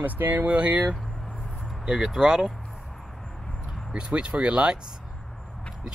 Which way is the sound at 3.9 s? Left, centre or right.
Right.